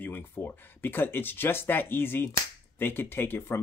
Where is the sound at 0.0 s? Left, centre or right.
Left.